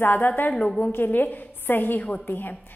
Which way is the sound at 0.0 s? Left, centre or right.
Left.